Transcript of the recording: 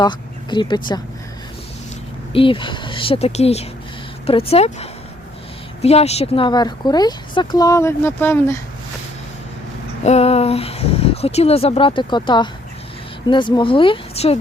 Дах кріпиться. І ще такий прицеп. В ящик наверх курей заклали, напевне. Хотіли забрати кота, не змогли. Ще